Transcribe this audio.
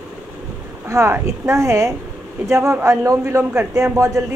हाँ, इतना है कि जब हम अनुलोम विलोम करते हैं हम बहुत जल्दी।